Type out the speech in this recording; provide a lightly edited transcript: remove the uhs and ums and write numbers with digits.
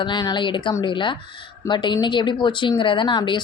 என்னால் எடுக்க முடியல. பட் இன்றைக்கி எப்படி போச்சுங்கிறத நான் அப்படியே.